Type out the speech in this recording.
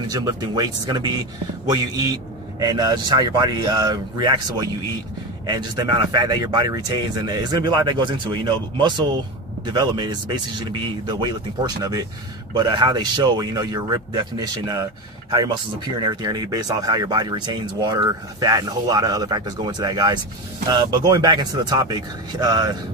The gym lifting weights. It's going to be what you eat and just how your body reacts to what you eat and just the amount of fat that your body retains. And it's going to be a lot that goes into it. You know, muscle development is basically just going to be the weightlifting portion of it, but how they show, you know, your ripped definition, how your muscles appear and everything are going to be based off how your body retains water, fat, and a whole lot of other factors go into that, guys. But going back into the topic,